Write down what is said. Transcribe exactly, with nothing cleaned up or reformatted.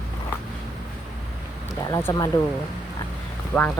เดี๋ยวเราจะมาดู วาง